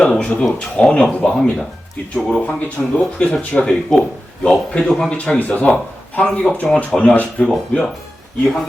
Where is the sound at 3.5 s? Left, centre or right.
Centre.